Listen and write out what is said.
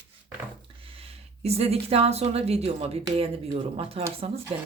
İzledikten sonra videoma bir beğeni, bir yorum atarsanız ben